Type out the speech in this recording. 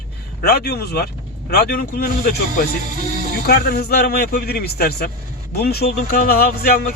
Radyomuz var. Radyonun kullanımı da çok basit. Yukarıdan hızlı arama yapabilirim istersem. Bulmuş olduğum kanalı hafızaya almak